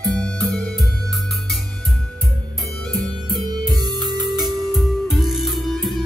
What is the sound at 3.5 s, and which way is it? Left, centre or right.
Music, centre.